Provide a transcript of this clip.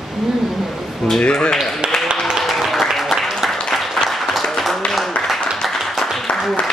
Yeah.